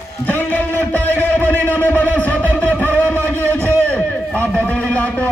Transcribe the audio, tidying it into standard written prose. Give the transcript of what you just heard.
જંગલનો tiger બનીને અમે બધા સ્વતંત્ર ફરવા માંગીએ છીએ. આ બધો ઇલાકો.